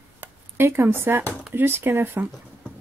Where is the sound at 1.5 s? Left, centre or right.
Right.